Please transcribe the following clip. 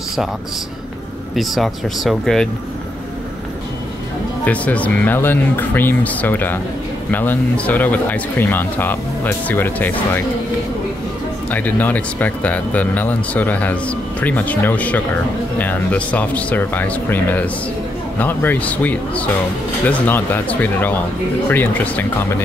Socks. These socks are so good. This is melon cream soda. Melon soda with ice cream on top. Let's see what it tastes like. I did not expect that. The melon soda has pretty much no sugar, and the soft serve ice cream is not very sweet, so this is not that sweet at all. Pretty interesting combination.